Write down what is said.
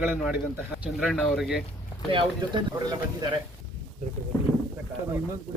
ಮಾಡಿದಂತಹ ಚಂದ್ರಣ್ಣ ಅವರಿಗೆ, ಅವ್ರ ಜೊತೆ ಅವರೆಲ್ಲ ಬಂದಿದ್ದಾರೆ. ಇನ್ನೊಂದು.